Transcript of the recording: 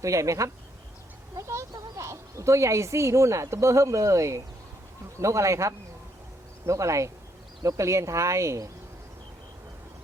ตัวใหญ่ไหมครับ ไม่ใช่ตัวใหญ่ ตัวใหญ่ซี่นู่นน่ะ ตัวเบ้อเริ่มเลย นกอะไรครับ นกอะไร นกกระเรียนไทย